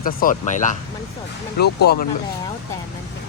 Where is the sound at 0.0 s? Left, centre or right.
Left.